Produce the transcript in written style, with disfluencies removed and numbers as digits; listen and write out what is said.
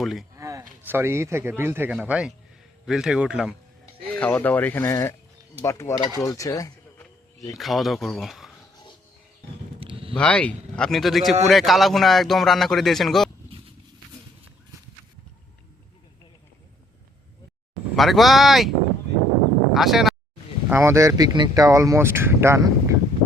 বলি, সরি, ই থেকে, বিল থেকে না ভাই, বিল থেকে উঠলাম। খাওয়া দাওয়ার এখানে বাটুয়ারা চলছে, যে খাওয়া দাওয়া করবো। ভাই আপনি তো দেখছি পুরো কালাভুনা একদম রান্না করে দিয়েছেন গো। বারেক ভাই আসেন। আমাদের পিকনিকটা অলমোস্ট ডান।